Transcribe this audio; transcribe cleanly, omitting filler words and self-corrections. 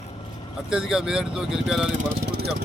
అత్యధిక మెజార్టీతో గెలిపాలని మనస్ఫూర్తిగా.